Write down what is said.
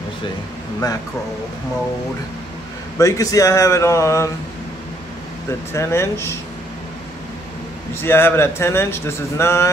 Let's see, macro mode. But you can see I have it on the 10 inch. You see I have it at 10 inch. This is 9.